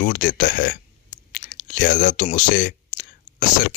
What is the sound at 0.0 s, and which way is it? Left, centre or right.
Speech, left.